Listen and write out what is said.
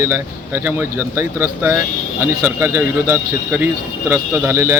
आहे. त्याच्यामुळे जनताही त्रस्त आहे आणि सरकारच्या विरोधात शेतकरी त्रस्त झालेले आहे.